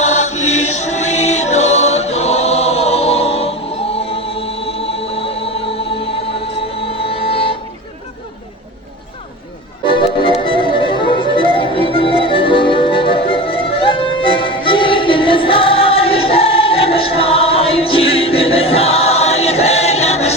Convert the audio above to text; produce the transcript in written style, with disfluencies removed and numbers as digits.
Пішли додому. Чи ти не знаєш, де я мешкаю, чи ти не знаєш, де я мешкаю?